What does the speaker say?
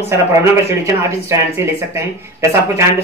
सारा प्रॉब्लम का सोल्यूशन आप इस चैनल से ले सकते हैं। बस आपको चैनल को।